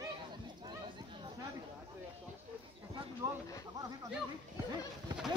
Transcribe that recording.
Recebe. Recebe de novo. Agora vem pra dentro, vem. Vem.